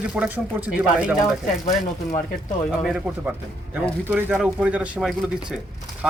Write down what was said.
যে প্রোডাকশন করছে যে বানাই এই কাটিংটা হচ্ছে একবারে নতুন মার্কেট তো ওইভাবে আপনি এটা করতে পারতেন। এবং ভিতরে যারা উপরে যারা সেমাইগুলো দিচ্ছে।